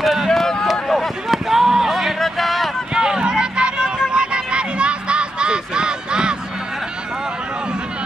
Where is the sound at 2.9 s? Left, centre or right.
Centre.